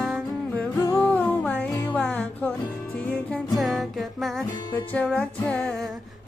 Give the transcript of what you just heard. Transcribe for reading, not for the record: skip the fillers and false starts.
เมื่อรู้เอาไว้ว่าคนที่ยืนข้างเธอเกิดมาเพื่อจะรักเธอ